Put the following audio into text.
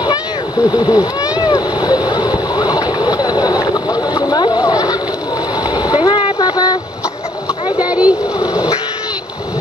Too much? Say hi, Papa. Hi, Daddy.